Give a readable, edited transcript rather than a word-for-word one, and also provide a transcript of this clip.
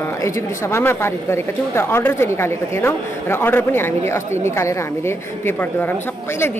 Executive सभामा पारित गरेका थियौँ, तर अर्डर चाहिँ निकालेको थिएनौँ र अर्डर पनि हामीले अस्ति निकालेर हामीले पेपरद्वारा पनि सबैलाई।